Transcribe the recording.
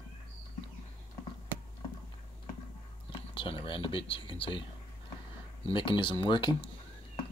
Turn around a bit so you can see the mechanism working.